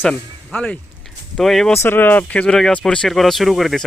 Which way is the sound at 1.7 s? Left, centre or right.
Left.